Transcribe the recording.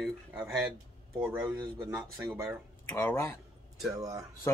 I've had Four Roses, but not single barrel. All right. So.